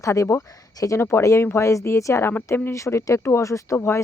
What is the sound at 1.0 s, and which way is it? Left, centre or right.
Speech, left.